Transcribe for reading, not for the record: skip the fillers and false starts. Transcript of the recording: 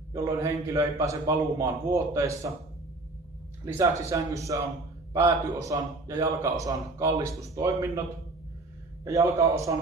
Jolloin henkilö ei pääse valumaan vuoteessa. Lisäksi sängyssä on päätyosan ja jalkaosan kallistustoiminnot ja jalkaosan.